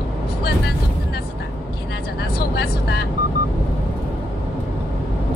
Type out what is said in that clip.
구간 단속 끝났수다. 개나저나 속았수다.